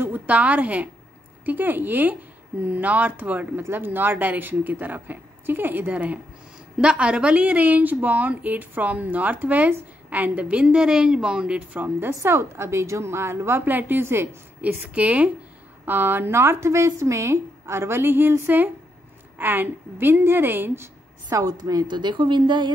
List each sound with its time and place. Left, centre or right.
0.1 s a woman's voice: right
6.8 s speech: centre
12.1 s speech: right
13.7 s a woman's voice: right
14.6 s speech: right
15.8 s speech: right
19.3 s a woman's voice: right
21.3 s a woman's voice: right